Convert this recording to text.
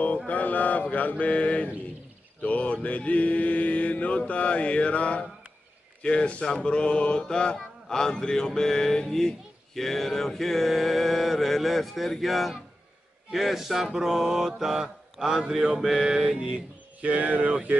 Καλά βγαλμένοι των Ελλήνων τα ιερά και σαν πρώτα ανδριωμένοι, χαίρεο χαίρε ελευθεριά, και σαν πρώτα ανδριωμένοι, χαίρεο.